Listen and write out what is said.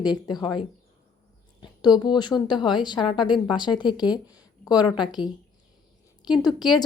দেখতে হয়। তবুও শুনতে হয় সারাটা দিন বাসায় থেকে করোটা কি। কিন্তু কে।